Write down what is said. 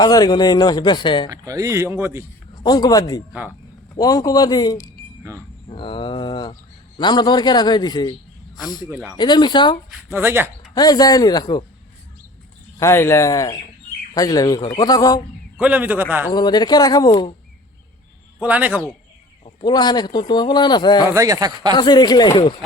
বাজারে কোনে এই বেছে। এই অঙ্গবাদী। অঙ্কবাদী। হ্যাঁ। অঙ্কবাদী। হ্যাঁ। নামটা তোমার কে রাখা দিছে? আমি তো কইলাম। এদের মিশাও। না যাই গা। হ্যাঁ, যায়নি, রাখো। খাইলে ফাইজলামি কর, কথা কও। কইলামই তো কথা। অঙ্গনবাদী এটা কে রাখাবো? পোলানে খাবো। পোলা হানে তোমার পোলা হান আছে? হ্যাঁ, যাই গা, থাকো। কাছে রেখিলাই।